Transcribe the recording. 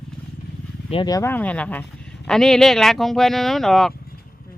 เดี๋ยวเดี๋ยวบ้างแม่นล่ะค่ะ อันนี้เลขหลักของเพิ่นมันออก